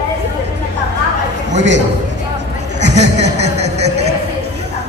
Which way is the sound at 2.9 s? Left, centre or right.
Right.